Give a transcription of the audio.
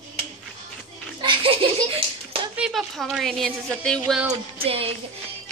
Something about Pomeranians is that they will dig.